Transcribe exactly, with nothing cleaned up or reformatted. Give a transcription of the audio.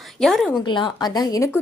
யார் அவங்களா? அதான் எனக்கும்.